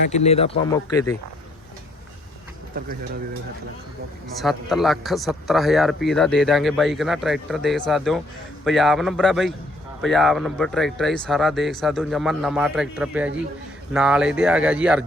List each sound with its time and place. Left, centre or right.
0.1 s speech: centre
4.4 s speech: centre